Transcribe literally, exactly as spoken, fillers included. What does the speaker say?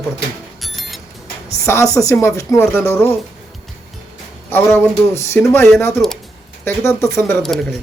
ಪಡ್ತೀನಿ. ಸಾಹಸ ಸಿಂಹ ವಿಷ್ಣುವರ್ಧನ್ ಅವರು ಅವರ ಒಂದು ಸಿನಿಮಾ ಏನಾದರೂ ತೆಗೆದಂಥ ಸಂದರ್ಭದಲ್ಲಿ.